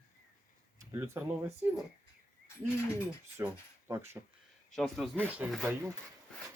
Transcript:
Люцернове сіно. І все. Так що зараз розмішую, даю.